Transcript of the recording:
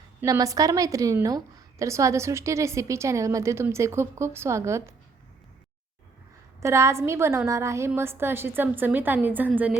नमस्कार मैत्रिणींनो, तर स्वादसृष्टी रेसिपी चॅनलमध्ये तुमचे खूप खूप स्वागत. तर आज मी बनवणार आहे मस्त अशी चमचमीत आणि झणझणीत.